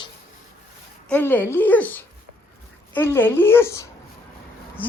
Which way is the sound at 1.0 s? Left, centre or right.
Centre.